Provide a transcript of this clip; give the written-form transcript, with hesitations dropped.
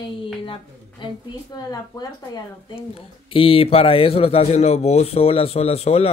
Y el piso de la puerta ya lo tengo. Y para eso lo estás haciendo vos sola, sola, sola.